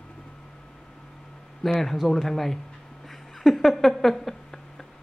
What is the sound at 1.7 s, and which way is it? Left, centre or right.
Speech, centre.